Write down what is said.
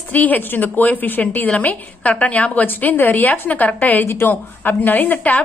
3H2 இந்த coefficient இதெல்லாமே கரெக்டா ஞாபகம் வச்சுட்டு இந்த ரியாக்ஷனை கரெக்டா எழுதிட்டோம் அப்படின்னாலே இந்த.